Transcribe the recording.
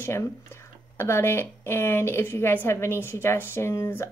About it, and if you guys have any suggestions.